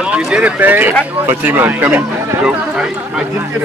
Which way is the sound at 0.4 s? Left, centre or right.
Right.